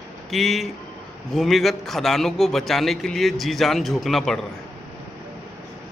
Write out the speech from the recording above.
कि भूमिगत खदानों को बचाने के लिए जी जान झोंकना पड़ रहा है।